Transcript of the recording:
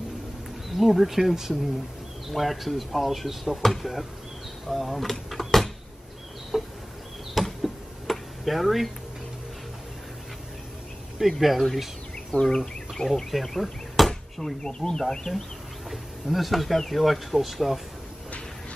Lubricants and waxes, polishes, stuff like that. Battery, big batteries for the whole camper, so we can go boondocking. And this has got the electrical stuff.